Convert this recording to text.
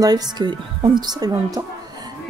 On arrive parce qu'on est tous arrivés en même temps.